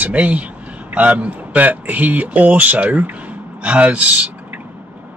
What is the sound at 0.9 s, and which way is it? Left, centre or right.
Speech, right.